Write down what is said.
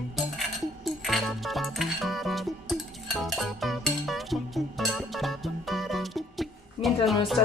Mientras nuestra